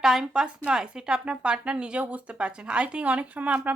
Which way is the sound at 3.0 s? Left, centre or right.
Right.